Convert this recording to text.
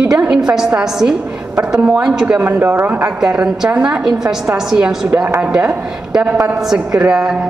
Bidang investasi, pertemuan juga mendorong agar rencana investasi yang sudah ada dapat segera